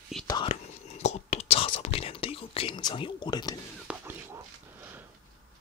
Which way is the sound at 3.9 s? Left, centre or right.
Centre.